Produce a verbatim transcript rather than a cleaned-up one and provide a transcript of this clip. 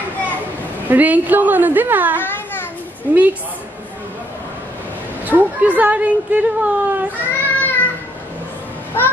Renkli olanı değil mi? Aynen. Mix. Çok güzel renkleri var.